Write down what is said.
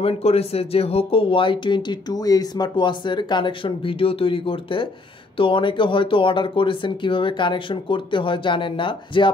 Comment করেছে যে Hoco Y22 এই স্মার্ট ওয়াচের কানেকশন ভিডিও তৈরি করতে। তো অনেকে হয়তো অর্ডার করেছেন, কিভাবে কানেকশন করতে হয় জানেন না। যে।